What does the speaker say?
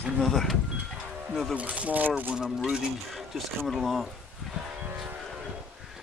Another smaller one I'm rooting, just coming along.